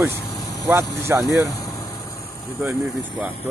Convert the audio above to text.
Hoje, 4 de janeiro de 2024.